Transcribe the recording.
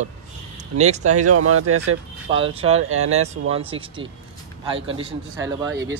Next আহি যাওঁ, আমাৰ ইয়াতে আছে পালচাৰ NS 160। ভাই, কণ্ডিশ্যনটো চাই ল'বা, ABS।